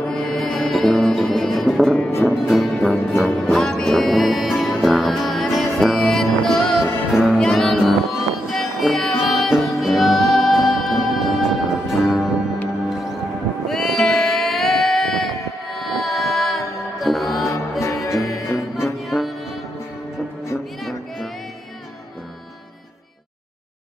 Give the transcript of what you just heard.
Ya viene amaneciendo y a la luz del día anunció. Levántate de mañana, mira que ya amaneció.